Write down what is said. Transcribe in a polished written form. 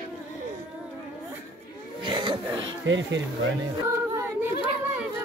फेरि फेरि भएन।